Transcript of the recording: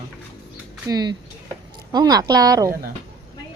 Oo nga, klaro. Ayan ah.